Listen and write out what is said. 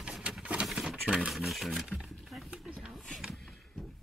Transmission. Can I keep this out?